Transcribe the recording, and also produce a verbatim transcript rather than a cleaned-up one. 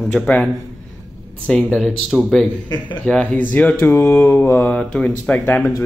Japan, saying that it's too big. Yeah, he's here to uh, to inspect diamonds.